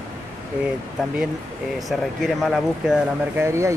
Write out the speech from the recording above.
También se requiere más la búsqueda de la mercadería.